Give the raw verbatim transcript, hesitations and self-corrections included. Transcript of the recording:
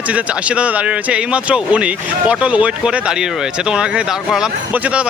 যে চাষি দাদা দাঁড়িয়ে রয়েছে, এইমাত্র উনি পটল ওয়েট করে দাঁড়িয়ে রয়েছে, তো ওনাকে দাঁড় করালাম। বলছি দাদা।